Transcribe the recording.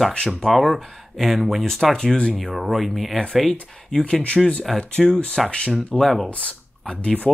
Suction power, and when you start using your Roidmi F8, you can choose two suction levels, a default